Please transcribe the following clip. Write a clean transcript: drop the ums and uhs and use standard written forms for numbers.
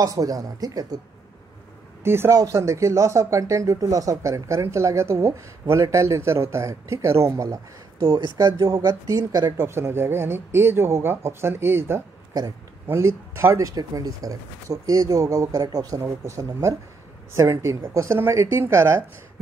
Loss हो जाना, ठीक है। तो तीसरा ऑप्शन देखिए, loss of content due to loss of current, current चला गया तो वो वोलेटाइल नेचर होता है, ठीक है, रोम वाला। तो इसका जो होगा तीन करेक्ट ऑप्शन हो जाएगा, यानी ए जो होगा option A is the correct, only third statement is correct. So A जो होगा वो करेक्ट ऑप्शन होगा क्वेश्चन नंबर 17 का। क्वेश्चन नंबर 18 का रहा है।